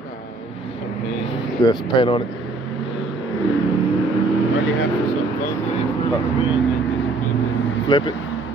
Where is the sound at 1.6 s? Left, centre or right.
Centre.